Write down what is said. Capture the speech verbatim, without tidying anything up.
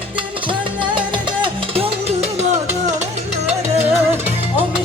Çöllere de yoldurmadan ellere. On beş.